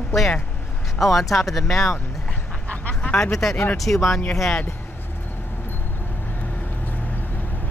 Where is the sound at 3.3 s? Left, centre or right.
Centre.